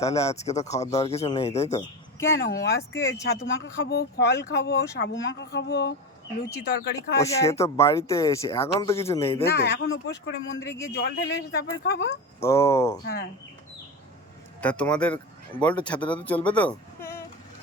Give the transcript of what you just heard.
তাহলে আজকে তো খাওয়ার দাওয়ার কিছু নেই, তাই তো? কেন, আজকে ছাতু মাখা খাবো, ফল খাবো, সাবু মাখা খাবো, লুচি তরকারি খাওয়া যায়। ও সে তো বাড়িতে এসে, এখন তো কিছু নেই, তাই তো? না, এখন উপোস করে মন্দিরে গিয়ে জল ঢেলে এসে তারপরে খাবো। ও। হ্যাঁ। তা তোমাদের বলতো ছাতু টাতু চলবে তো?